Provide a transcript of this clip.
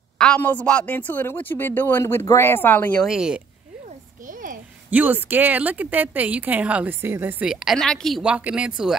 I almost walked into it. And what you been doing with grass all in your head? You were scared. You were scared. Look at that thing. You can't hardly see it. Let's see. And I keep walking into it.